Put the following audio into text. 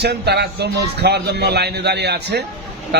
তারা তরমুজ খাওয়ার জন্য লাইনে দাঁড়িয়ে আছে।